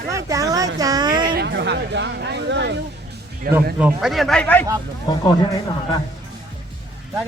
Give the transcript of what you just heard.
ไล่จางไล่จาง ลงลง ไปดิไปไป ของก่อนที่ไหนหน่อยกัน